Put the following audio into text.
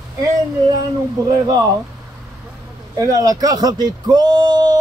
אין לנו ברירה אלא לקחת את כל